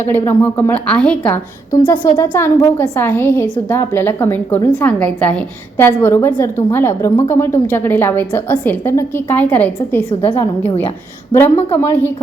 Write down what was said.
ब्रह्मकमळ आहे का? तुमचा स्वतःचा अनुभव कसा आहे हे सुद्धा आपल्याला कमेंट करून सांगायचं आहे. त्याचबरोबर जर तुम्हाला ब्रह्मकमळ तुमच्याकडे लावायचं असेल तर नक्की काय करायचं ते सुद्धा जाणून घेऊया. ब्रह्मकमळ ही